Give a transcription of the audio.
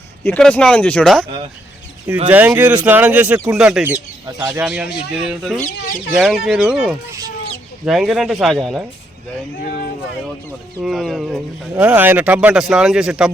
ఇక్కడ స్నానం చేసాడా? ఇది జహంగీర్ స్నానం చేసే కుండ అంటే ఇది. షాజహాన్ గారికి ఇచ్చేది ఉంటుంది. జహంగీర్ అంటే షాజహానా? జహంగీర్ అడగవచ్చు మరి. ఆయన టబ్ అంట, స్నానం చేసే టబ్.